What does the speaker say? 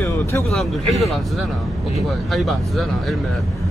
태국 사람들 헬멧 안 쓰잖아. 오토바이 하이바 안 쓰잖아, 헬멧.